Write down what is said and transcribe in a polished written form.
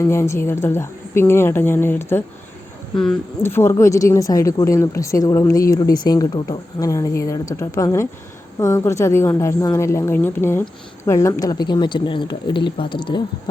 ഞാൻ ചെയ്തെടുത്തത്. അപ്പം ഇങ്ങനെയാട്ടോ ഞാൻ എടുത്ത് ഇത് ഫോർക്ക് വെച്ചിട്ട് ഇങ്ങനെ സൈഡിൽ കൂടി ഒന്ന് പ്രസ് ചെയ്ത് കൊടുക്കുമ്പോൾ ഈ ഒരു ഡിസൈൻ കിട്ടും കേട്ടോ. അങ്ങനെയാണ് ചെയ്തെടുത്തിട്ട്. അപ്പോൾ അങ്ങനെ കുറച്ചധികം ഉണ്ടായിരുന്നു. അങ്ങനെ എല്ലാം കഴിഞ്ഞു. പിന്നെ ഞാൻ വെള്ളം തിളപ്പിക്കാൻ വെച്ചിട്ടുണ്ടായിരുന്നു കേട്ടോ ഇഡ്ഡലി പാത്രത്തിൽ. അപ്പോൾ.